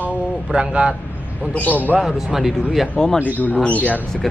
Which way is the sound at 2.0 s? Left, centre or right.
Centre.